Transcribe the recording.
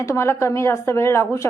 तुम्हाला कमी जास्त वेळ लागू शकतो.